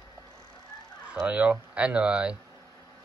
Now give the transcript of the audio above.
For your anyway.